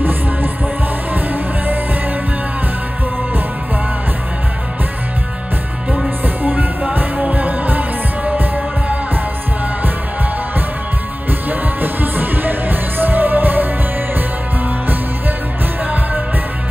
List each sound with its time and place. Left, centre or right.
1.1 s music: right
6.2 s music: right
11.2 s music: right